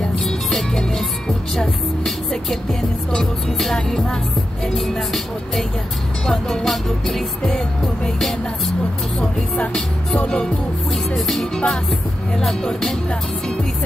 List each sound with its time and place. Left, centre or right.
0.0 s music: centre
4.6 s speech: centre
6.2 s music: centre
10.2 s music: left
10.9 s music: centre